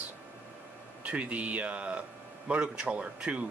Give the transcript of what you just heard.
to the motor controller to